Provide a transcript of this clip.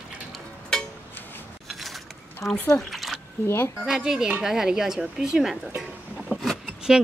糖色、盐，老三这一点小小的要求必须满足。先。